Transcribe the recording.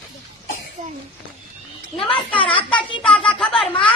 नमस्कार, आताची ताजा खबर.